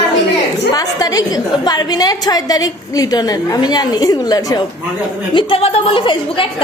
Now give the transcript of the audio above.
5 তারিখ পারবিনের, 6 তারিখ লিটনের। আমি জানি এগুলার সব মিথ্যা কথা বলি ফেসবুকে একটা।